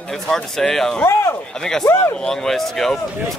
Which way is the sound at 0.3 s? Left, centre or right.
Centre.